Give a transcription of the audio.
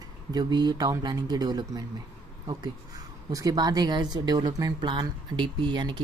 जो भी town planning के डेवलपमेंट में। ओके, उसके बाद है guys development plan DP, यानी कि।